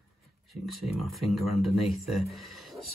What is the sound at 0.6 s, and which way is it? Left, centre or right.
Speech, centre.